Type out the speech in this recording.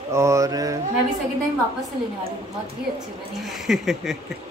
और मैं भी सेकंड टाइम वापस से लेने वाली हूँ, बहुत ही अच्छी बनी है।